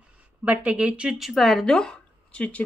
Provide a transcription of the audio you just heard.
ಬಟ್ಟೆಗೆ ಚುಚ್ಚಬಾರ್ದು. ಚುಚ್ಚಿ.